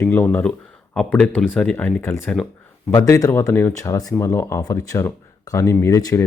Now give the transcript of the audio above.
షూటింగ్లో ఉన్నారు. అప్పుడే తొలిసారి ఆయన్ని కలిశాను. బద్రి తర్వాత నేను చాలా సినిమాల్లో ఆఫర్ ఇచ్చాను, కానీ మీరే చేయలేదు.